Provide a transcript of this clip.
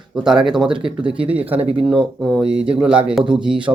তো তার আগে তোমাদেরকে একটু দেখিয়ে দিই, এখানে বিভিন্ন যেগুলো লাগে, মধু, ঘি সব।